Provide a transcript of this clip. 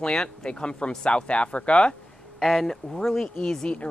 Plant. They come from South Africa and really easy and